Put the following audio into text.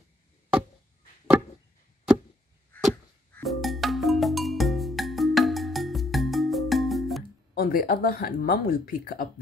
On the other hand, Mom will pick up